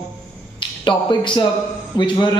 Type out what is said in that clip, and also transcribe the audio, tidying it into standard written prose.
topics which were